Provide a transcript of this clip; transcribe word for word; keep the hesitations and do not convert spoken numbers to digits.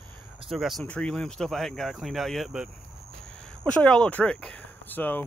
I still got some tree limb stuff I hadn't got cleaned out yet, but we'll show y'all a little trick. So.